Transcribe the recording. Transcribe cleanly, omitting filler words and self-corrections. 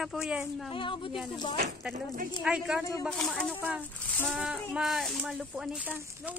Na po yan, ma'am. Ay, abutin ko ba? Talon. Ay, kaso baka maano ka. Malupuan ka.